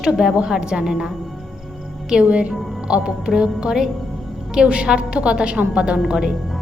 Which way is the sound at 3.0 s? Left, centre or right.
Centre.